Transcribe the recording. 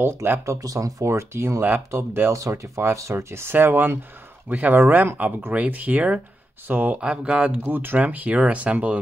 Old laptop, 2014 laptop, Dell 3537. We have a RAM upgrade here. So I've got good RAM here assembled.